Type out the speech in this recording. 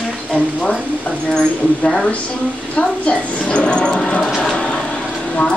And won a very embarrassing contest. Why?